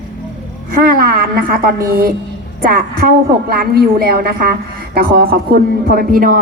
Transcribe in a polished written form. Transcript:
5 ล้านนะคะ ตอนนี้จะเข้า 6 ล้านวิวแล้วนะคะก็ขอขอบคุณพ่อแม่พี่น้อง